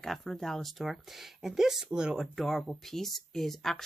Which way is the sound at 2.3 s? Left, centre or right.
Centre.